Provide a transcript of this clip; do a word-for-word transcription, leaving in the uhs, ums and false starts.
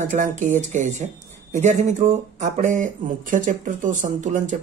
અચળાંક કે એચ કહે છે. વિદ્યાર્થી મિત્રો, આપણે મુખ્ય ચેપ્ટર તો સંતુલન ચેપ્ટર.